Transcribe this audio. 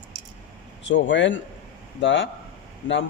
So when the number